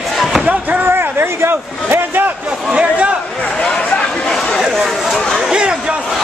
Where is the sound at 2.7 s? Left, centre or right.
Right.